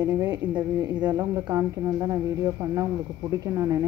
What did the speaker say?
எனவே இதெல்லாம் உங்களுக்கு காமிக்கணும்னு தான் நான் வீடியோ பண்ணேன். உங்களுக்கு பிடிக்கும் நான் நினைக்கிறேன்.